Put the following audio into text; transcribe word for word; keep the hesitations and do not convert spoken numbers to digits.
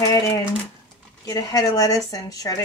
Ahead and get a head of lettuce and shred it.